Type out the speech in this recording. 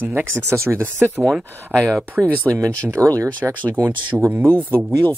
Next accessory, the fifth one, I previously mentioned earlier, so you're actually going to remove the wheel.